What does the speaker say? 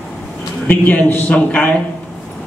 विज्ञान संकाय।